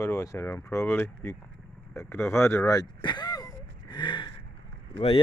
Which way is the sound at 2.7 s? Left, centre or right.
Left.